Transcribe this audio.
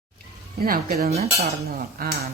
ഇനി നമുക്കിതൊന്ന് തുറന്ന് നോക്കാം.